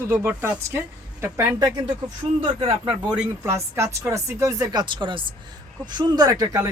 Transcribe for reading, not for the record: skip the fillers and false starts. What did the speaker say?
দোপাট্টা আজকে। এটা প্যান্টটা কিন্তু খুব সুন্দর করে আপনার বোরিং প্লাস কাজ করা, সিকোয়েন্সের কাজ করা আছে, খুব সুন্দর একটা কালেকশন।